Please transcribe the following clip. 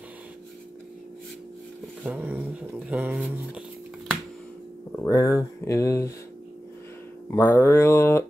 Comes and comes. Rare is Maria.